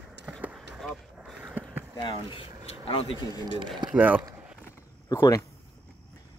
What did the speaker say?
Up, down. I don't think you can do that. No. Recording.